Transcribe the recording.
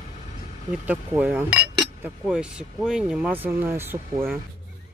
И такое. Такое сякое, немазанное, сухое.